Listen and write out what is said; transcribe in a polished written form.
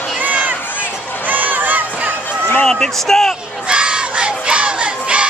Come on, big stop! Let's go, let's go!